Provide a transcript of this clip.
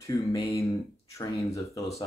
Two main trains of philosophical